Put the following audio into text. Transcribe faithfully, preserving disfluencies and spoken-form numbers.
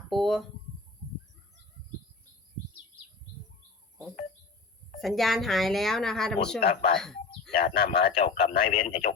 ปู สัญญาณหายแล้วนะคะท่าน บุญ ผู้ชม ตักบาตรญาติน้ำหาเจ้ากรรมนายเวรให้เจ้า